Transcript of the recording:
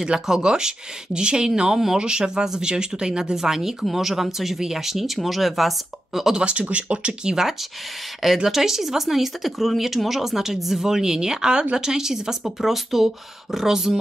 Dla kogoś. Dzisiaj no, może szef Was wziąć tutaj na dywanik, może Wam coś wyjaśnić, może od Was czegoś oczekiwać. Dla części z Was, no niestety, Król Mieczy może oznaczać zwolnienie, a dla części z Was po prostu rozmowę.